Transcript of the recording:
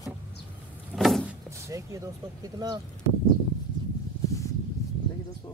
देखिए दोस्तों कितना, देखिए दोस्तों।